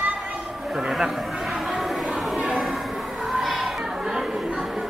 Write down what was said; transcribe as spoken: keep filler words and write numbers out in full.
可怜的孩子。